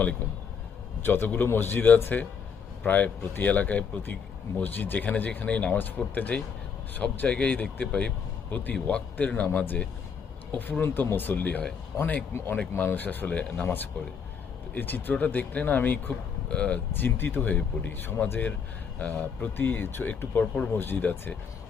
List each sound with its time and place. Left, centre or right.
1.0 s speech: left
14.8 s speech: left